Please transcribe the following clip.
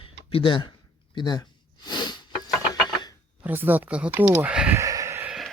Піде, піде. Роздатка готова.